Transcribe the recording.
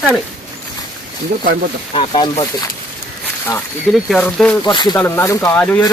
ആണ്. ഇത് പഴമ്പത്തം. ആ, പഴമ്പോത്ത്. ആ, ഇതിൽ ചെറുത് കുറച്ച് ഇതാണ്, എന്നാലും കാലുയരം.